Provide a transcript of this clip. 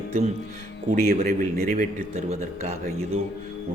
அனைத்தும் கூடிய விரைவில் நிறைவேற்றித் தருவதற்காக இதோ.